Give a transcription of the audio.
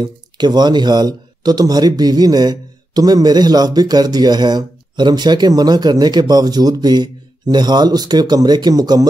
कि वाह निहाल, तो तुम्हारी बीवी ने तुम्हें मेरे खिलाफ भी कर दिया है। रमशा के मना करने के बावजूद भी निहाल उसके कमरे की मुकम्मल।